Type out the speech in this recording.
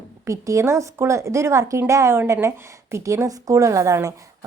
പിറ്റേന്ന് സ്കൂൾ, ഇതൊരു working day ആയതുകൊണ്ട് തന്നെ പിറ്റേന്ന് സ്കൂളുള്ളതാണ്.